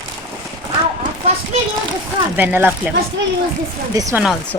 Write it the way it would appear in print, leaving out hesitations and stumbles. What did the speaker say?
First we'll use this one. Vanilla flavour. First we'll use this one. This one also.